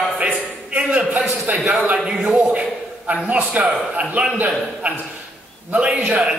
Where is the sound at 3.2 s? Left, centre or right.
Right.